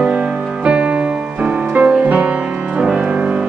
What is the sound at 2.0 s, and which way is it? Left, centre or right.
Music, right.